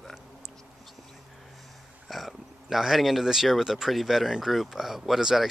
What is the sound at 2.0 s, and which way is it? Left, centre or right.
Speech, centre.